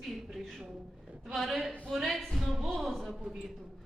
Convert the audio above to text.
Світ прийшов, Творець нового заповіту.